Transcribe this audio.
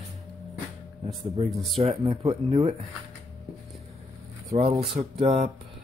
That's the Briggs & Stratton I put into it. Throttle's hooked up.